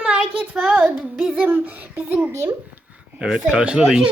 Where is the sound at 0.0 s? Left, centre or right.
Centre.